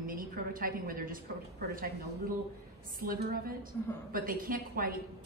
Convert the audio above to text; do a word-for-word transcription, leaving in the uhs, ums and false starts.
Mini prototyping, where they're just pro- prototyping a little sliver of it, Uh-huh. but they can't quite.